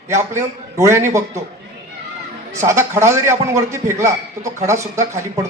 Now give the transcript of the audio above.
हे आपल्या डोळ्यांनी बघतो. साधा खडा जरी आपण वरती फेकला तर तो खडा सुद्धा खाली पडतो.